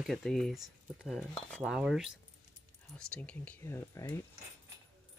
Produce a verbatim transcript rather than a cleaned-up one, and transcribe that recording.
Look at these with the flowers. How stinking cute, right?